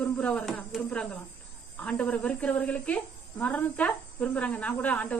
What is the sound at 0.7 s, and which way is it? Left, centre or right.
Speech, centre.